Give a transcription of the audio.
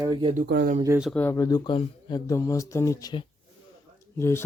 આવી ગયા દુકાન. તમે જોઈ શકો છો, આપણી દુકાન એકદમ મસ્તની જ છે, જોઈ.